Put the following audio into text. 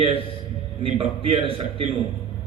ની ભક્તિ અને શક્તિનું.